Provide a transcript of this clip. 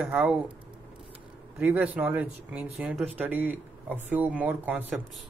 Have previous knowledge, means you need to study a few more concepts.